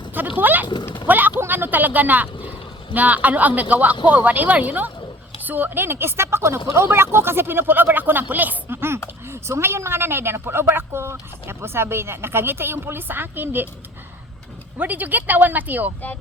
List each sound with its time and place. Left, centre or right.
0.1 s speech: right
1.0 s a sound: right
1.4 s a woman's voice: right
14.8 s speech: right